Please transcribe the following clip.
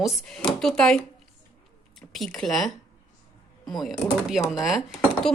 Tutaj pikle, moje ulubione. Tu